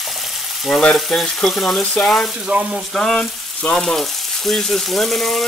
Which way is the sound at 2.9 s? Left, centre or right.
Centre.